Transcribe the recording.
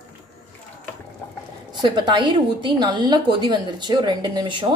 So இப்போ தயிர் ஊற்றி நல்லா கொதி வந்துருச்சு ஒரு 2 நிமிஷம்.